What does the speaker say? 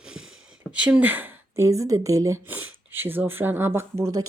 Şimdi Daisy de deli. Şizofren. Aa bak buradaki.